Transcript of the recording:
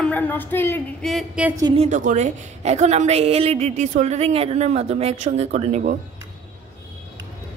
আমরা নষ্ট এলইডিটিকে চিহ্নিত করে এখন আমরা এই এলইডিটি সোল্ডারিং আয়রনের মাধ্যমে একসঙ্গে করে নেব।